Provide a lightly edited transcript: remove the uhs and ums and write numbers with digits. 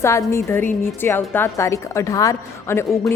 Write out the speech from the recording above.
વરસાદની ધરી નીચે આવતા તારીખ 18 અને 19.